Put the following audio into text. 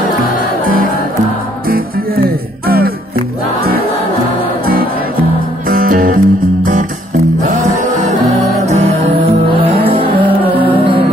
(no speech)